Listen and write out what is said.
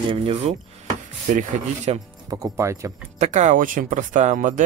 Внизу. Переходите, покупайте. Такая очень простая модель.